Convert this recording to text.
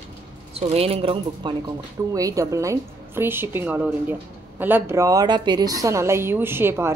So வேணுங்கிறவங்க book பண்ணிக்கோங்க. 2899, free shipping all over India. நல்லா ப்ராடாக பெருசாக நல்லா யூ ஷேப்.